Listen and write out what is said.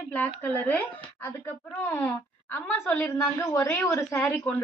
Black colour. அதுக்கப்புறம் அம்மா சொல்லியிருந்தாங்க ஒரே ஒரு saree கொண்டு.